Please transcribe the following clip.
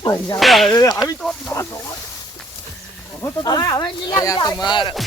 આવી તો. હવે અરે આ તો માર.